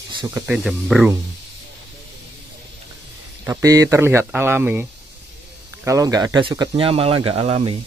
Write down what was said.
Sukete jembrung. Tapi terlihat alami. Kalau nggak ada suketnya malah nggak alami.